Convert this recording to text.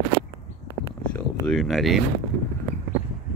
I shall zoom that in.